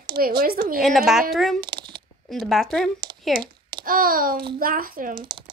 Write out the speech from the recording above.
Wait, where's the mirror? In the bathroom. In the bathroom? Here. Oh, bathroom.